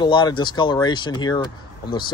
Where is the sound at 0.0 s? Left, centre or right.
Centre.